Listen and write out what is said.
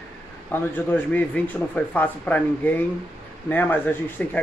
Ano de 2020 não foi fácil para ninguém, né? Mas a gente tem que